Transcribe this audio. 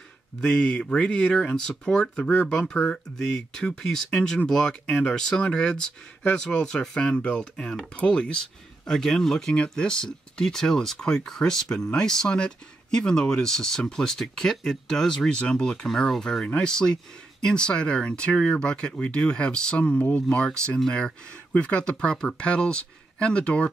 The radiator and support, the rear bumper, the two-piece engine block, and our cylinder heads, as well as our fan belt and pulleys. Again, looking at this, detail is quite crisp and nice on it. Even though it is a simplistic kit, it does resemble a Camaro very nicely. Inside our interior bucket, we do have some mold marks in there. We've got the proper pedals and the door.